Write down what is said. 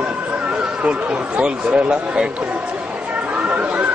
Pole, derela, right.